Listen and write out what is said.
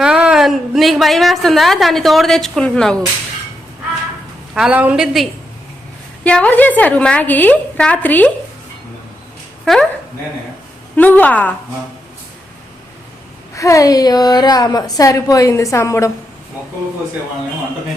నీకు భయం వేస్తుందా? దాన్ని తోడు తెచ్చుకుంటున్నావు, అలా ఉండిద్ది. ఎవరు చేశారు మ్యాగీ రాత్రి? ఆ? నేనే. నువ్వా? అయ్యో రామ, సరిపోయింది సంబడం. మొక్కలు కోసే వాళ్ళని వంట.